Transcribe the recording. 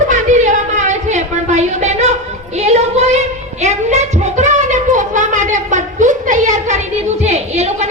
બાંધી દેવામાં આવે છે. પણ ભાઈઓ બહેનો, એ લોકોએ એમના છોકરાઓને પોસવા માટે બધું જ તૈયાર કરી દીધું છે. એ લોકોને.